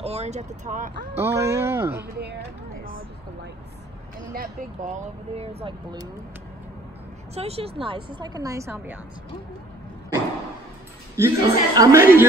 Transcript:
Orange at the top. Oh, yeah. Over there. And all just the lights. And then that big ball over there is like blue. So it's just nice. It's like a nice ambiance. I met you.